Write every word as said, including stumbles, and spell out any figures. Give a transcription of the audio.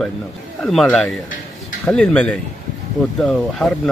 عندنا الملايير، خلي الملايين. وحاربنا.